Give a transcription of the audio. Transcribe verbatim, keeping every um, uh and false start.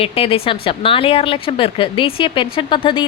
എട്ട് ദശാംശം നാല് ആറ് ലക്ഷം പേർക്ക് ദേശീയ പെൻഷൻ പദ്ധതി.